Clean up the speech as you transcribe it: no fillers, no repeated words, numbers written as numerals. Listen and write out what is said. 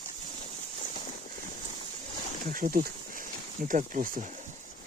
Так що тут не так просто.